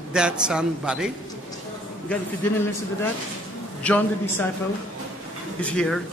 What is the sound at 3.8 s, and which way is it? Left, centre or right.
Speech, centre.